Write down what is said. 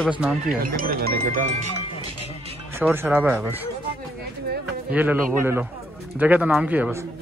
बस नाम की है, शोर शराबा है बस, ये ले लो वो ले लो, जगह तो नाम की है बस।